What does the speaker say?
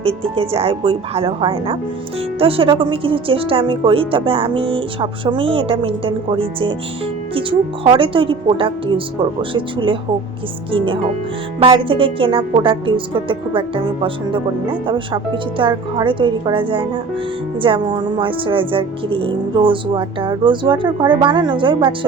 দিকে যায় বই ভালো হয় না। তো সেরকমই কিছু চেষ্টা আমি করি। তবে আমি সবসময়ই এটা মেনটেন করি যে কিছু ঘরে তৈরি প্রোডাক্ট ইউজ করব, সে চুলে হোক কি স্কিনে হোক। বাইরে থেকে কেনা প্রোডাক্ট ইউজ করতে খুব একটা আমি পছন্দ করি না। তবে সব কিছু তো আর ঘরে তৈরি করা যায় না, যেমন moisturiser cream, rose water. Rose water ঘরে বানানো যায়, বাট।